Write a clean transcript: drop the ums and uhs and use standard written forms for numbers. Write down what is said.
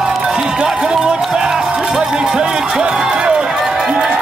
She's not going to look back, just like they tell you in track and field. You just